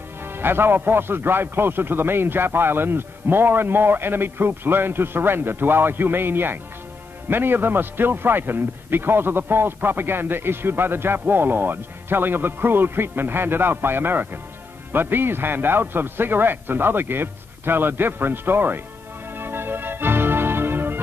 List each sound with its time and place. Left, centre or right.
0.2 s a man's voice: right
19.3 s music: right